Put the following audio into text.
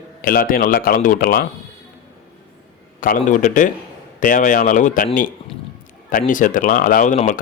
எல்லாத்தையும் நல்லா கலந்து விட்டுடலாம். கலந்து விட்டுட்டு தேவையான அளவு தண்ணி சேர்த்துடலாம். அதாவது நம்ம